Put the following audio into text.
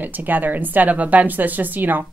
Together instead of a bench that's just, you know,